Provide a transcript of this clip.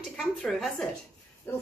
To come through, has it? Little